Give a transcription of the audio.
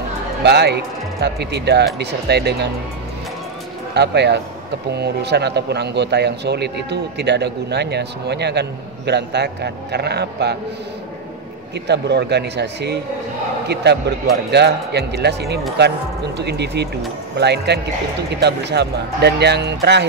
Baik, tapi tidak disertai dengan kepengurusan ataupun anggota yang solid, itu tidak ada gunanya, semuanya akan berantakan. Karena apa? Kita berorganisasi, kita berkeluarga, yang jelas ini bukan untuk individu, melainkan untuk kita bersama. Dan yang terakhir.